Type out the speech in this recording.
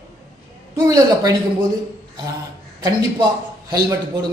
Two வீலரில் பயணிக்கும்போது கண்டிப்பாக helmet போடுங்க.